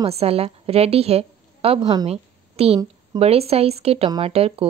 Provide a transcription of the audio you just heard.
मसाला ready है। अब हमें 3 बड़े साइज़ के टमाटर को।